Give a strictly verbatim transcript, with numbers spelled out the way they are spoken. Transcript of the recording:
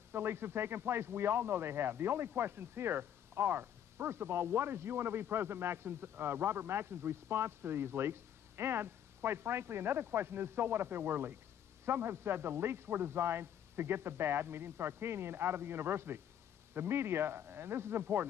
The leaks have taken place. We all know they have. The only questions here are, first of all, what is U N L V President Maxson's, uh, Robert Maxson's response to these leaks? And, quite frankly, another question is, so what if there were leaks? Some have said the leaks were designed to get the bad, meaning Tarkanian, out of the university. The media, and this is important,